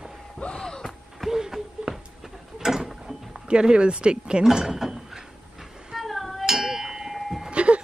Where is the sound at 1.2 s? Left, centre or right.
Centre.